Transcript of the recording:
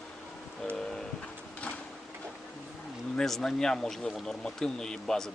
Незнання, можливо, нормативної бази.